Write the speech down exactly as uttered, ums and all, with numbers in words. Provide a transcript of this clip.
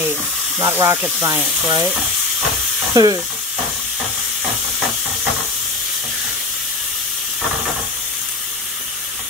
It's not rocket science, right?